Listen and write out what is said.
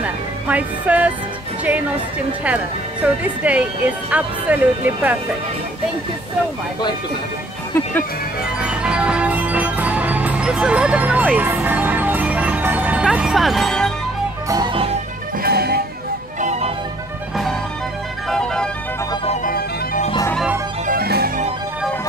My first Jane Austen tenner. So this day is absolutely perfect. Thank you so much. It's a lot of noise, but fun.